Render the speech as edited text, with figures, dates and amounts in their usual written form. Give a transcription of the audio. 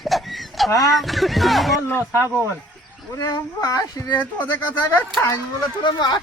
হ্যাঁ, তুমি বললো ছাগল। ওরে বাস রে, তোদের কাছে আমি থাকবো না, তোরা।